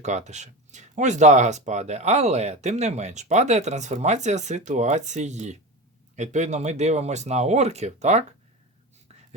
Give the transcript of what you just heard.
Чекати ще. Ось Дагас падає, але, тим не менш, падає трансформація ситуації. Відповідно, ми дивимось на орків, так?